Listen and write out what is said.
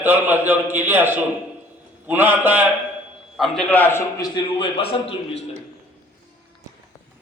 तळमजल्यावर केली असून पुन्हा आता आमच्याकडे अशोक मिस्त्री उभे, बसा ना तुम्ही मिस्त्री.